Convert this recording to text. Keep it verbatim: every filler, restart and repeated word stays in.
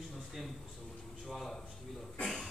S tem, ko se bo povečevala število.